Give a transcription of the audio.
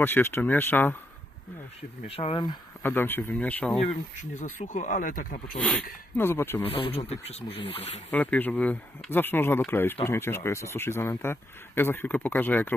Się jeszcze miesza. Ja już się wymieszałem. Adam się wymieszał. Nie wiem, czy nie za sucho, ale tak na początek. No zobaczymy. Na początek przesmażymy trochę. Lepiej, żeby... Zawsze można dokleić, później ciężko jest osuszyć zanętę. Ja za chwilkę pokażę, jak